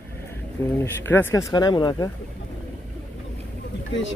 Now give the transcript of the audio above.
Ko'rinish. Kraskasi qanday buni aka?